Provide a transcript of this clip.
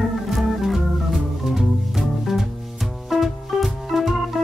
(no speech)